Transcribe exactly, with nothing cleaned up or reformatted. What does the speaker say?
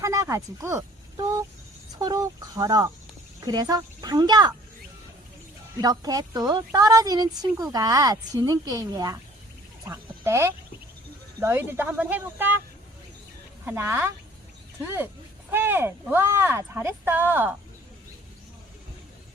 하나 가지고 또 서로 걸어. 그래서 당겨! 이렇게 또 떨어지는 친구가 지는 게임이야. 자, 어때? 너희들도 한번 해볼까? 하나, 둘, 셋! 와, 잘했어!